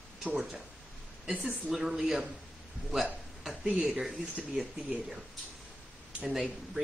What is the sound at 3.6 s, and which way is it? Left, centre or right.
Speech, centre.